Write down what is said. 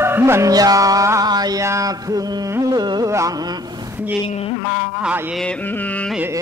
บรรยายถึงเรื่อง ยิงมาเอ็ม